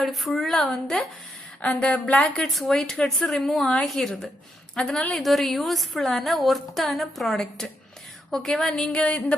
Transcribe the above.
அப்படி ஃபுல்லாக வந்து அந்த black heads white heads remove ஆகிருது. அதனால இது ஒரு யூஸ்ஃபுல்லான ஒர்த்தான ப்ராடக்ட். ஓகேவா? நீங்கள் இந்த